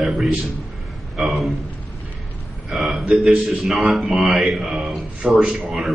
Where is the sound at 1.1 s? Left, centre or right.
Centre.